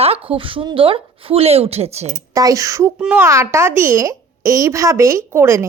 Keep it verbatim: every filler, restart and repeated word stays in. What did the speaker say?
খুব সুন্দর ফুলে উঠেছে। তাই শুকনো আটা দিয়ে এইভাবেই করে নেব।